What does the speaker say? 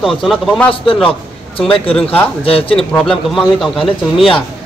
Tongo chwngno kwbangma student rok chwng bai kwrwngkha je chini problem kwbangma wngwi tongkha hinwi chwng miya.